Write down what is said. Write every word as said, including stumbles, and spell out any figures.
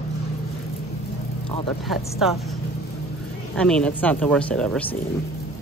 All their pet stuff. I mean, it's not the worst I've ever seen.